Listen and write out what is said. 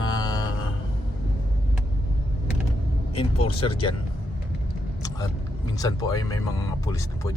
Enforcer dyan. At minsan po ay may mga pulis na po.